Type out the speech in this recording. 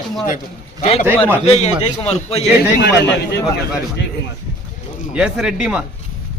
Jayakumar. Jayakumar. Jayakumar, okay, sorry. S Reddy మా.